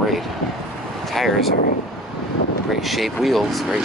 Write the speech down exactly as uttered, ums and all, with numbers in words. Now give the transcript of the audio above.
Great. Tires are great shape, wheels, great.